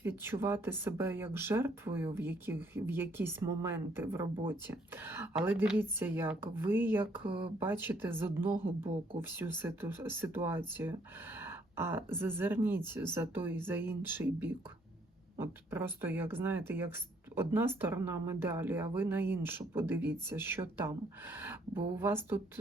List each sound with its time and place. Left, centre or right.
0.0 s speech: centre